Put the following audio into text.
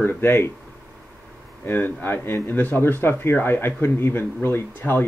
To date. And this other stuff here, I couldn't even really tell you.